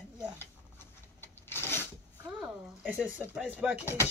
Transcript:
Yeah. Oh. It's a surprise package.